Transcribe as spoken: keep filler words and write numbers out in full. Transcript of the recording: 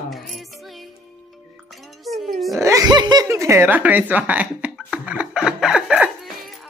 चेहरा में स्माइल।